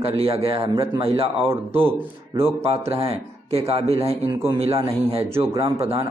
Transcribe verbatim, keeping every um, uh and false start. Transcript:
कर लिया गया है। मृत महिला और दो लोग पात्र हैं के काबिल हैं, इनको मिला नहीं है, जो ग्राम प्रधान।